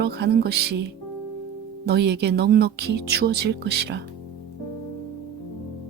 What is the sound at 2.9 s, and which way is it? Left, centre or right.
Speech, right.